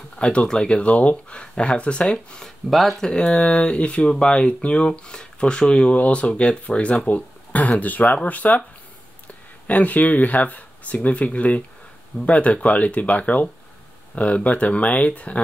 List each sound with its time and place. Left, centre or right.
0.2 s speech: left
2.0 s speech: centre
3.0 s speech: centre
7.1 s a sound: left
7.8 s speech: left
9.7 s speech: left